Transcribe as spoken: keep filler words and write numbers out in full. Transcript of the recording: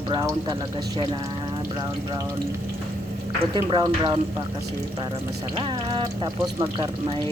Brown talaga siya na brown brown. Kunting brown brown pa kasi para masarap. Tapos magkar may.